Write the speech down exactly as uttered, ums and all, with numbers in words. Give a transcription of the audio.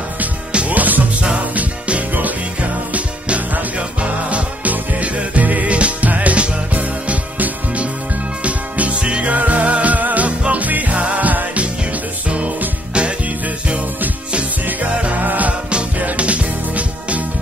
Oh, some sound, igo ikam, nahangama, pogere de aibana. Sigara long behind you the soul, and Jesus yo, sigara.